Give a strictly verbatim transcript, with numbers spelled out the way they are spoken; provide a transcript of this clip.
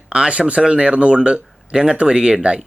ആശംസകൾ നേർന്നുകൊണ്ട് രംഗത്ത് വരികയുണ്ടായി.